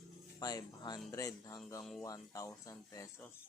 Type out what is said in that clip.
500 hanggang 1,000 pesos.